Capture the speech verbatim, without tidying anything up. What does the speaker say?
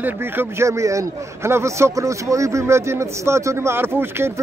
أهلا بكم جميعا. حنا في السوق الأسبوعي بمدينة سطات، واللي ما عرفوش كاين.